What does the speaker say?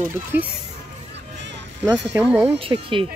Do Kiss. Nossa, tem um monte aqui.